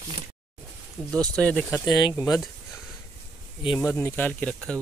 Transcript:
दोस्तों ये दिखाते हैं कि मध, ये मध निकाल के रखा हुआ।